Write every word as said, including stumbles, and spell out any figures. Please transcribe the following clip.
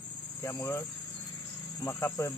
त्यामुळं मका प.